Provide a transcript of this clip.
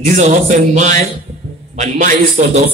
Dieser Open Mic, man Mic is for the.